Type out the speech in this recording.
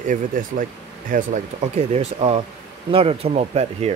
If it is like has like, okay, there's another thermal pad here.